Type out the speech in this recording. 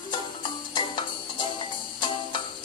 (no speech)